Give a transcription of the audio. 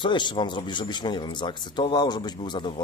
Co jeszcze mam zrobić, żebyś mnie, nie wiem, zaakceptował, żebyś był zadowolony?